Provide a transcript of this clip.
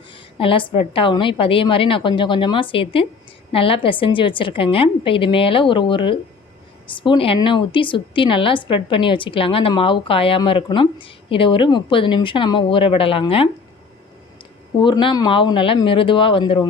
நல்லா ஸ்ப்ரெட் ஆகணும். இப்போ அதே மாதிரி நான் கொஞ்சம் கொஞ்சமாக சேர்த்து நல்லா பிசைஞ்சு வச்சுருக்கேங்க. இப்போ இது மேலே ஒரு ஸ்பூன் எண்ணெய் ஊற்றி சுற்றி நல்லா ஸ்ப்ரெட் பண்ணி வச்சுக்கலாங்க. அந்த மாவு காயாமல் இருக்கணும். இதை ஒரு 30 நிமிஷம் நம்ம ஊற விடலாங்க. ஊறினா மாவு நல்லா மிருதுவாக வந்துடும்.